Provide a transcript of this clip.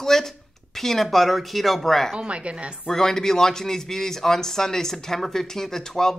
Peanut butter keto bread. Oh my goodness. We're going to be launching these beauties on Sunday, September 15th at 12